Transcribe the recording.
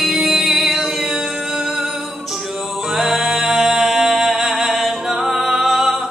You, Joanna.